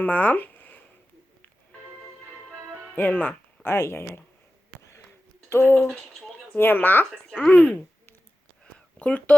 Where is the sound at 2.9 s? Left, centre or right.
Left.